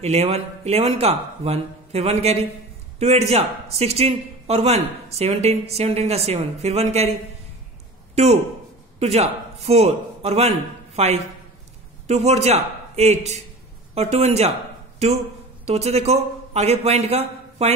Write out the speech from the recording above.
11, 11 का 1, फिर 1 कैरी, 2 8 जा 16 और 1 17, 17 का 7, फिर 1 कैरी, 2 2 जा 4 और 1 5, 2 4 जा 8 और 2 1 जा 2। तो बच्चों देखो आगे पॉइंट का।